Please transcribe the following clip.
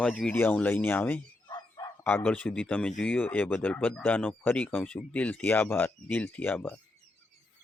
આવા જ વિડીયા હું લઈને આવે. આગળ સુધી તમે જોયો એ બદલ બધાનો ફરી કહું છું દિલથી આભાર, દિલથી આભાર.